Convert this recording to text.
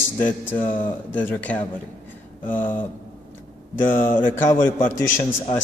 That recovery. The recovery partitions are